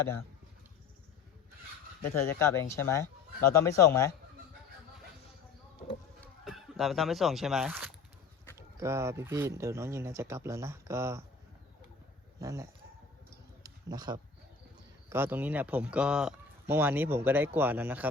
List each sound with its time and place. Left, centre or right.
2.2 s speech: centre
6.4 s speech: centre
12.4 s speech: centre
13.6 s a sound: centre
15.1 s speech: centre